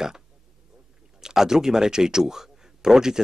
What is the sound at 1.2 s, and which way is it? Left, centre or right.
Speech, centre.